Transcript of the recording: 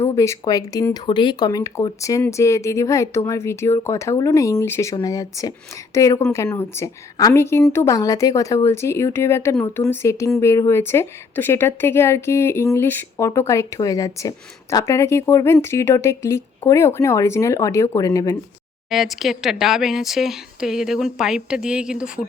বেশ কয়েকদিন ধরেই কমেন্ট করছেন যে দিদিভাই, তোমার ভিডিওর কথাগুলো না ইংলিশে শোনা যাচ্ছে, তো এরকম কেন হচ্ছে? আমি কিন্তু বাংলাতেই কথা বলছি। ইউটিউবে একটা নতুন সেটিং বের হয়েছে, তো সেটার থেকে আর কি English auto correct হয়ে যাচ্ছে। তো আপনারা কি করবেন, 3 ডটে ক্লিক করে ওখানে অরিজিনাল অডিও করে নেবেন। আজকে একটা ডাব এনেছে, তো এই যে দেখুন পাইপটা দিয়েই কিন্তু ফুট।